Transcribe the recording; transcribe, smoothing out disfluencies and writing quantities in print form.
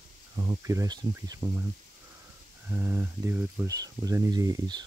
I hope you rest in peace, my man. David was in his 80s.